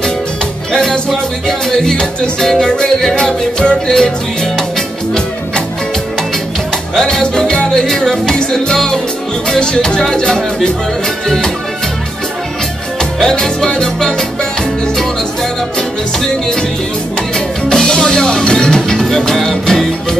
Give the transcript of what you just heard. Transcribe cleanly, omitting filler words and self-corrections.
And that's why we gather here to sing a reggae happy birthday to you. And as we gather here in peace and love, we wish you Jah Jah happy birthday. And that's why the Black Band is gonna stand up here and sing it to you. Yeah. Come on, y'all. Happy birthday.